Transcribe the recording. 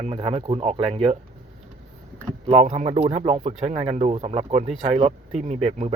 มันจะทำให้คุณออกแรงเยอะ ลองทำกันดูนะครับ ลองฝึกใช้งานกันดูสำหรับคนที่ใช้รถที่มีเบรกมือ